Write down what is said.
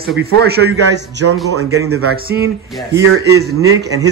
So before I show you guys Jungle and getting the vaccine, here is Nick and his